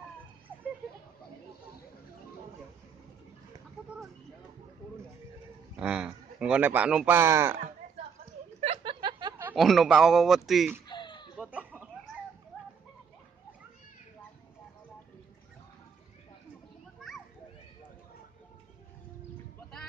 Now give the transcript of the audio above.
Aku turun. Nah, engko nek Pak numpak. Oh, numpak kok wedi.